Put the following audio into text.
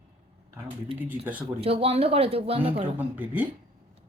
তারা বেবিকে জিজ্ঞাসা করি। চোখ বন্ধ করো, চোখ বন্ধ করো। বেবি।